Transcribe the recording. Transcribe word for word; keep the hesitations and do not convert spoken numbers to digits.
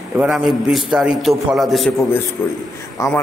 এবার আমি বিস্তারিত ফলাদেশে প্রবেশ করি। আমার।